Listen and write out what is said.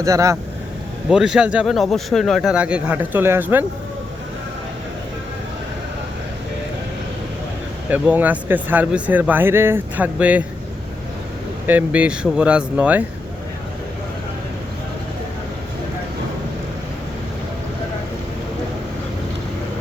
যারা বরিশাল যাবেন অবশ্যই 9টার আগে ঘাটে চলে আসবেন। এবং আজকে সার্ভিসের বাইরে থাকবে এমবি শুভরাজ 9।